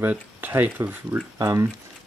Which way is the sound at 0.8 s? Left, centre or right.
Right.